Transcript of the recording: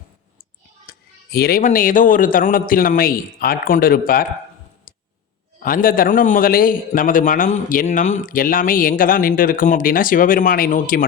இறைவன் ஏதோ ஒரு தருணத்தில் நம்மை ஆட்கொண்டிருப்பார். அந்த தருணம் முதலே நமது மனம், எண்ணம் எல்லாமே எங்கே தான் நின்றிருக்கும் அப்படின்னா சிவபெருமானை நோக்கி.